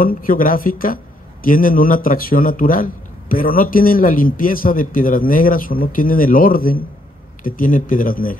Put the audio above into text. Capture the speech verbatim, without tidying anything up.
Geográfica tienen una atracción natural, pero no tienen la limpieza de Piedras Negras o no tienen el orden que tiene Piedras Negras.